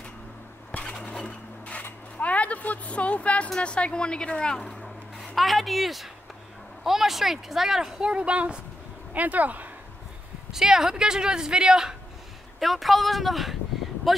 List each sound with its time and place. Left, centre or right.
0.7 s a sound: centre
2.1 s speech: centre; by 9.7 s right
10.5 s speech: centre